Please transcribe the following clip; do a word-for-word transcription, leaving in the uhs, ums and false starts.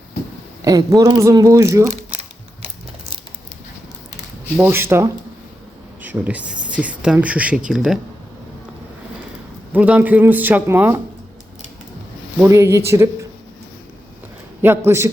Evet, borumuzun bu ucu boşta. Şöyle sistem şu şekilde. Buradan pürmüz çakmağı boruya geçirip yaklaşık